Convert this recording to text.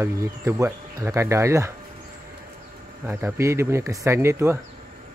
Kita buat ala kadar je lah. Tapi dia punya kesan dia tu lah.